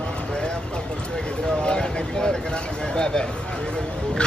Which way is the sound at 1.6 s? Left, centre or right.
Left.